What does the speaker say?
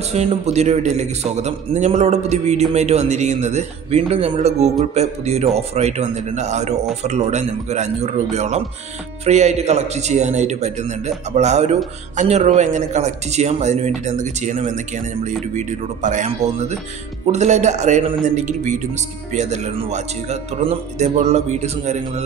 വീണ്ടും പുതിയൊരു വീഡിയോയിലേക്ക് സ്വാഗതം. ഇന്ന് നമ്മളോട് പുതിയ വീഡിയോയുമായിട്ട് വന്നിരിക്കുന്നത് വീണ്ടും നമ്മളുടെ ഗൂഗിൾ പേ പുതിയൊരു ഓഫറായിട്ട് വന്നിട്ടുണ്ട്. ആ ഒരു ഓഫറിലൂടെ നമുക്കൊരു 500 രൂപയോളം ഫ്രീ ആയിട്ട് കളക്ട് ചെയ്യാനായിട്ട് പറ്റുന്നുണ്ട്. അപ്പോൾ ആ ഒരു 500 രൂപ എങ്ങനെ കളക്ട് ചെയ്യാം, അതിന് വേണ്ടിയിട്ട് എന്തൊക്കെ ചെയ്യണം എന്നൊക്കെയാണ് നമ്മൾ ഈ ഒരു വീഡിയോയിലൂടെ പറയാൻ പോകുന്നത്. കൂടുതലായിട്ട് അറിയണമെന്നുണ്ടെങ്കിൽ വീഡിയോ ഒന്ന് സ്കിപ്പ് ചെയ്യാതെ എല്ലാവരും ഒന്ന് വാച്ച് ചെയ്യുക. തുടർന്നും ഇതേപോലുള്ള വീഡിയോസും കാര്യങ്ങളെല്ലാം.